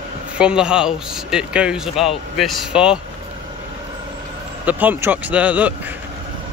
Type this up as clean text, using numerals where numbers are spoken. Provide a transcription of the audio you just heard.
From the house, it goes about this far. The pump truck's there, look.